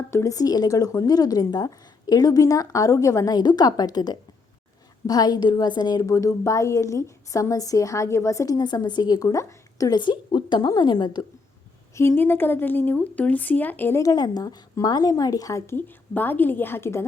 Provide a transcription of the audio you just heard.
ತುಳಸಿ ಎಲೆಗಳು ಹೊಂದಿರೋದ್ರಿಂದ ಎಲುಬಿನ ಆರೋಗ್ಯವನ್ನು ಇದು ಕಾಪಾಡ್ತದೆ. ಬಾಯಿ ದುರ್ವಾಸನೆ ಇರ್ಬೋದು, ಬಾಯಿಯಲ್ಲಿ ಸಮಸ್ಯೆ ಹಾಗೆ ವಸಟಿನ ಸಮಸ್ಯೆಗೆ ಕೂಡ ತುಳಸಿ ಉತ್ತಮ ಮನೆಮದ್ದು. ಹಿಂದಿನ ಕಾಲದಲ್ಲಿ ನೀವು ತುಳಸಿಯ ಎಲೆಗಳನ್ನು ಮಾಲೆ ಮಾಡಿ ಹಾಕಿ ಬಾಗಿಲಿಗೆ ಹಾಕಿದ್ದನ್ನು.